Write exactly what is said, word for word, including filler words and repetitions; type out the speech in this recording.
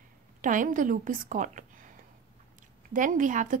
time the loop is called. Then we have the